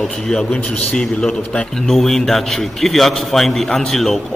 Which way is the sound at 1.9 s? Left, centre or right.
Centre.